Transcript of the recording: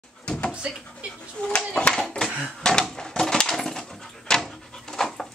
Sick. It's moving again.